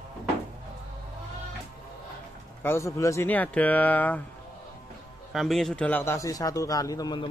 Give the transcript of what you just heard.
Kalau sebelah sini ada kambing yang sudah laktasi satu kali teman-teman.